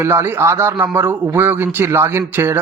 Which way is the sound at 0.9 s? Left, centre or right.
Right.